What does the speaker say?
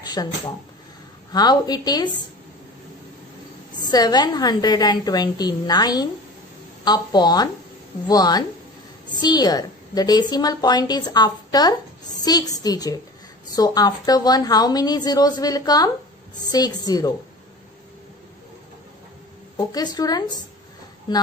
Fraction form. How it is? 729 upon 1. See here, the decimal point is after 6 digit. So after 1, how many zeros will come? 6 0. Okay students.